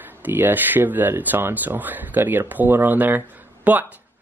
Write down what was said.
The shiv that it's on, so got to get a puller on there. But